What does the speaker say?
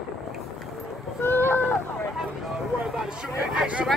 Don't worry about it. Shoot. Hey, shoot.